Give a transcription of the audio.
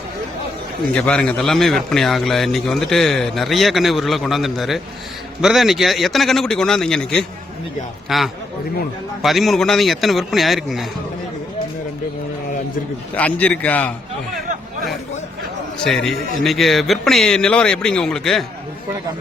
இங்கே பாருங்க, இதெல்லாமே விற்பனை ஆகலை. இன்னைக்கு வந்துட்டு நிறைய கன்று இவரெல்லாம் கொண்டாந்துருந்தாரு. பிரதர், இன்னைக்கு எத்தனை கண்ணுக்குட்டி கொண்டாந்தீங்க இன்னைக்கு? இன்னைக்கா? ஆ. 13. 13 கொண்டாந்தீங்க. எத்தனை விற்பனை ஆயிருக்குங்க? 1, 2, 3, 4, 5 இருக்குது. 5 இருக்கா? சரி, இன்னைக்கு விற்பனை நிலவரம் எப்படிங்க உங்களுக்கு? விற்பனை.